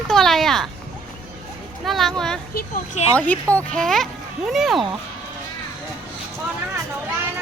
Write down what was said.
ตัวอะไรอ่ะ น่ารักไหม ฮิปโปแค อ๋อฮิปโปแคะนู่นนี่เหรอ ป้อนอาหารน้องได้นะ